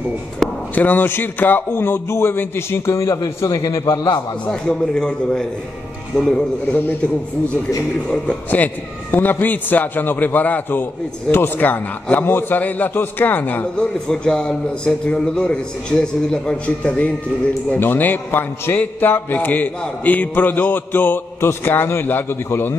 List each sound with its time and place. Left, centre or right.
0.7 s a man's voice: left
3.0 s a man's voice: left
4.5 s a man's voice: centre
9.1 s a man's voice: left
13.7 s a man's voice: centre; by 22.8 s left